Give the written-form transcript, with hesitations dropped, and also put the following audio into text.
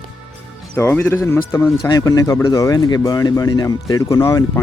તો હવે મિત્રો છે ને મસ્ત મજાનું છાંયો કરી નાખ્યો આપણે. તો હવે ને કે બરણી બરણીને આમ તડકો ન આવે ને.